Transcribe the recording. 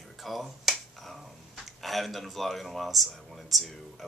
Recall. I haven't done a vlog in a while, so I wanted to.